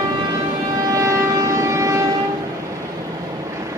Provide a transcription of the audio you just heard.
(no speech)